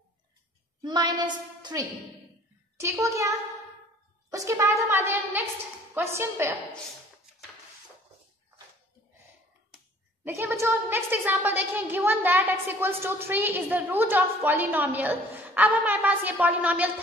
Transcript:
minus 3। ठीक हो गया। उसके बाद हम आते हैं नेक्स्ट क्वेश्चन पे। देखिए बच्चों, नेक्स्ट एग्जांपल देखें, given that x equals to 3 is the root of polynomial। अब हमारे पास ये पॉलिनोमियल।